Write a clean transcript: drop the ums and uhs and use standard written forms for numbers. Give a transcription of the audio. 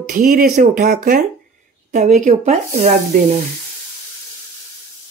धीरे से उठाकर तवे के ऊपर रख देना है।